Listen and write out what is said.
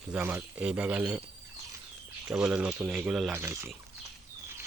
যে আমার এই বাগানে কেবল নতুন এইগুলো লাগাইছি।